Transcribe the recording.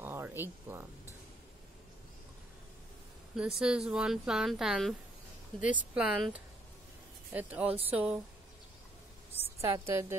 Or eggplant. This is one plant, and this plant, it also started.